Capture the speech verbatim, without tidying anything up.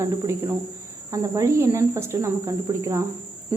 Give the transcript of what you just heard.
கண்டுபிடிக்கணும். அந்த வழி என்னன்னு ஃபஸ்ட்டு நம்ம கண்டுபிடிக்கலாம்.